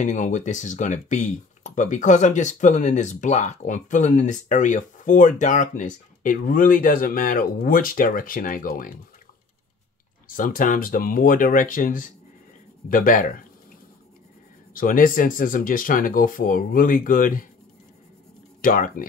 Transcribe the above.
Depending on what this is going to be. But because I'm just filling in this block or I'm filling in this area for darkness, it really doesn't matter which direction I go in. Sometimes the more directions, the better. So in this instance, I'm just trying to go for a really good darkness.